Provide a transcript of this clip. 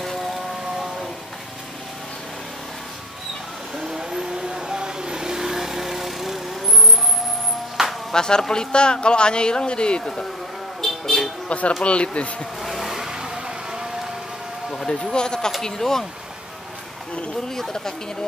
Pasar Pelita kalau A-nya hilang jadi itu tuh. Pelit. Pasar Pelit ini. Wah, ada juga kata kakinya doang. Aku baru lihat ada kakinya doang.